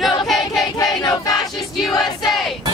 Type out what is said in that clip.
No KKK, no fascist USA!